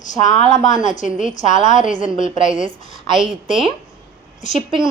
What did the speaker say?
చాలా బాగా నచ్చింది, చాలా రీజనబుల్ ప్రైజెస్. అయితే షిప్పింగ్.